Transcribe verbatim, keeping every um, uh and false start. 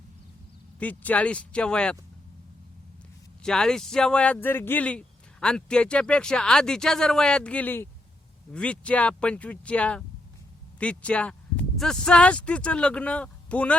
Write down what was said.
ती चाळीसच्या वयात चाळीसच्या वयात जर गेली आणि त्याच्यापेक्षा आधीच्या जर वयात गेली, वीसच्या, पंचवीसच्या, तीसच्या, तर सहज तिचं लग्न पुन्हा.